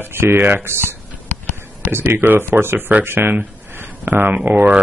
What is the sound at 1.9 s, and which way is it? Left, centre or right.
Speech, right.